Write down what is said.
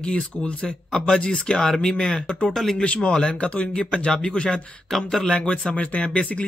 School से, अब्बा जी इसके आर्मी में है, तो टोटल इंग्लिश माहौल है इनका, तो इनकी पंजाबी को शायद कमतर लैंग्वेज समझते हैं। बेसिकली।